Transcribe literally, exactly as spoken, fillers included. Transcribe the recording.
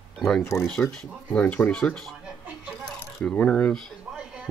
nine twenty-six, nine twenty-six. See who the winner is.